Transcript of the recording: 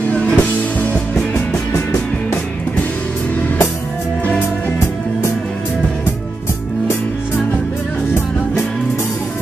(no speech)